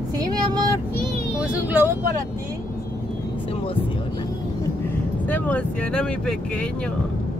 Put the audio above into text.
Sí, mi amor. Sí. Es un globo para ti. Se emociona. Se emociona mi pequeño.